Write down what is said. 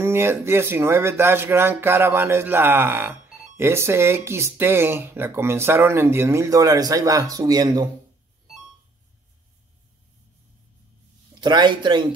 2019 Dash Grand Caravan es la SXT. La comenzaron en 10,000 dólares. Ahí va subiendo. Trae